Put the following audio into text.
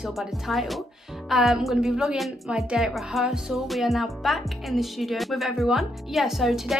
Saw by the title. I'm going to be vlogging my day at rehearsal. We are now back in the studio with everyone. Yeah, so today